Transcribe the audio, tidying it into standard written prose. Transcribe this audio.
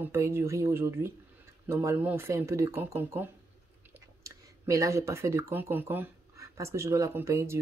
Accompagner du riz aujourd'hui. Normalement, on fait un peu de cancancan. Mais là, j'ai pas fait de cancancan parce que je dois l'accompagner du